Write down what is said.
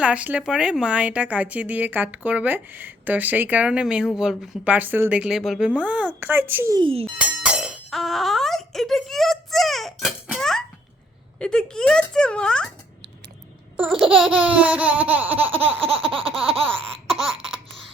আসলে পরে মা এটা কাঁচি দিয়ে কাট করবে, তো সেই কারণে মেহু পার্সেল দেখলে বলবে মা কাঁচি। আয়, এটা কি হচ্ছে? হ্যাঁ? এটা কি হচ্ছে মা?